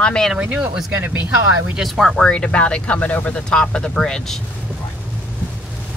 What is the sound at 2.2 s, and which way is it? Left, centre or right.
Speech, centre.